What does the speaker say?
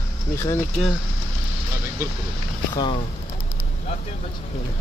Mexanika. Пробег bir круг. Ha.